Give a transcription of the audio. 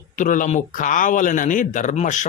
పుత్రులము కావలనని.